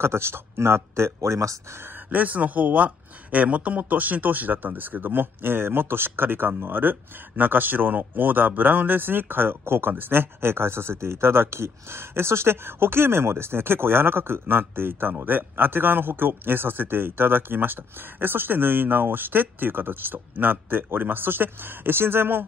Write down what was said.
形となっております。レースの方は、もともと新投資だったんですけども、もっとしっかり感のある中白のオーダーブラウンレースに交換ですね、変えさせていただき、そして補給面もですね、結構柔らかくなっていたので、当て側の補強をさせていただきました。そして縫い直してっていう形となっております。そして、芯材も